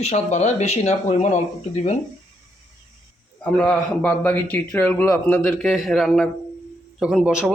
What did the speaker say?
স্বাদ বাড়ায়, বেশি না, পরিমাণ অল্প একটু দিবেন। আমরা বাদবাকি টিউটোরিয়ালগুলো আপনাদেরকে রান্না যখন বসাবো।